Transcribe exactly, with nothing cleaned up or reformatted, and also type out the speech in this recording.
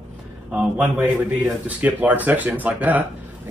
Uh, one way would be to, to skip large sections like that.